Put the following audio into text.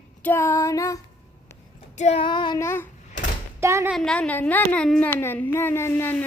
Donna, Donna, Donna, na na na na na na na na na.